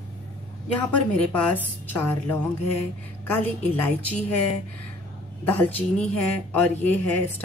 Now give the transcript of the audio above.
यहाँ पर मेरे पास 4 लौंग है, काली इलायची है, दालचीनी है और ये है।